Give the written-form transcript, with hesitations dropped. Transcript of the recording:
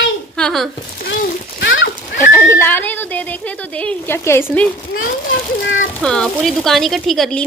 हाँ हाँ हिलाने तो दे, देखने तो दे क्या क्या इसमें। हाँ पूरी दुकान इकट्ठी कर ली।